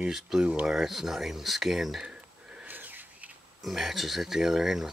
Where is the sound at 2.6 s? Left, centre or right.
Right.